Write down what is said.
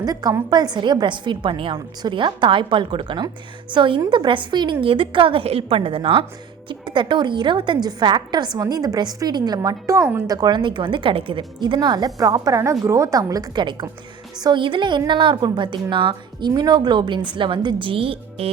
வந்து கம்பல்சரியாக breast feet பண்ணி ஆகணும். சரியா? தாய்ப்பால் கொடுக்கணும். ஸோ இந்த பிரெஸ்ட் ஃபீடிங் எதுக்காக ஹெல்ப் பண்ணுதுன்னா, கிட்டத்தட்ட ஒரு 25 ஃபேக்டர்ஸ் வந்து இந்த பிரெஸ்ட் ஃபீடிங்கில் மட்டும் அவங்க இந்த குழந்தைக்கு வந்து கிடைக்கிது. இதனால் ப்ராப்பரான க்ரோத் அவங்களுக்கு கிடைக்கும். ஸோ இதில் என்னெல்லாம் இருக்கும்னு பார்த்தீங்கன்னா, இம்யூனோகுளோபுலின்ஸில் வந்து G, A,